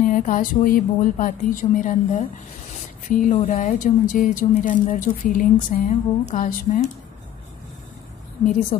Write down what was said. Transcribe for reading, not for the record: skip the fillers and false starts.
काश वो ये बोल पाती जो मेरे अंदर फील हो रहा है, जो मेरे अंदर जो फीलिंग्स हैं वो काश मैं मेरी।